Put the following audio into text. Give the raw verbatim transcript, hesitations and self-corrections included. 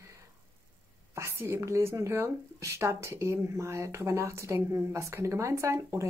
was sie eben lesen und hören, statt eben mal drüber nachzudenken, was könne gemeint sein oder